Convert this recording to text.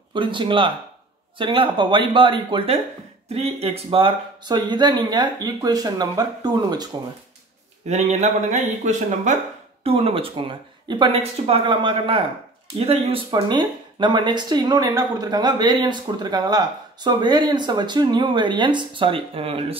புரிஞ்சுங்களா? சரிங்களா? அப்போ y bar equal to 3x bar. So இதை நீங்கள் ஈக்குவேஷன் நம்பர் 2ன்னு வச்சுக்கோங்க. இதை நீங்கள் என்ன பண்ணுங்க, ஈக்குவேஷன் நம்பர் 2ன்னு வச்சுக்கோங்க. இப்போ நெக்ஸ்ட் பார்க்கலாமா கண்ணா? இதை யூஸ் பண்ணி நம்ம நெக்ஸ்ட் இன்னொன்று என்ன கொடுத்துருக்காங்க, வேரியன்ஸ் கொடுத்துருக்காங்களா? ஸோ வேரியன்ஸை வச்சு new variance, sorry.